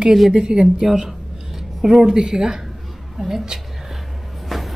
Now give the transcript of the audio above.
Area दिखेगा नीचे और रोड दिखेगा।